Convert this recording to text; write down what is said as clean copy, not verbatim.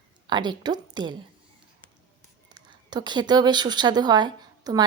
আর একটু তেল। তো খেতেও বেশ সুস্বাদু হয়। তো।